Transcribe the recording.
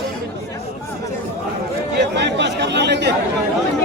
Timepass करायला लागले ते.